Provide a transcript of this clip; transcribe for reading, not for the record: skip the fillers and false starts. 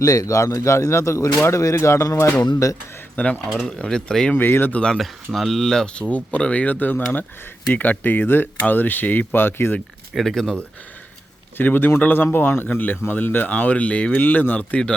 അല്ലേ? ഗാർഡൻ ഇതിനകത്ത് ഒരുപാട് പേര് ഗാർഡനർമാരുണ്ട്. അന്നേരം അവർ ഇത്രയും വെയിലത്ത് താണ്ടെ നല്ല സൂപ്പർ വെയിലത്ത് നിന്നാണ് ഈ കട്ട് ചെയ്ത് അതൊരു ഷേപ്പാക്കി ഇത് എടുക്കുന്നത്. ഇച്ചിരി ബുദ്ധിമുട്ടുള്ള സംഭവമാണ്. കണ്ടില്ലേ, മതിലിന്റെ ആ ഒരു ലെവലിൽ നിർത്തിയിട്ടാണ്.